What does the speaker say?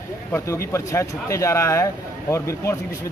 प्रतियोगी परीक्षाएं छूटते जा रहा है और वीर कुंवर सिंह विश्वविद्यालय।